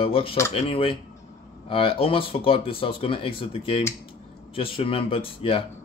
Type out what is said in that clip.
Workshop anyway. I almost forgot this. I was going to exit the game. Just remembered, yeah.